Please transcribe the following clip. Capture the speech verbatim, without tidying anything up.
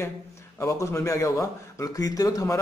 है। अब आपको समझ में आ गया होगा, मतलब खरीदते वक्त हमारा।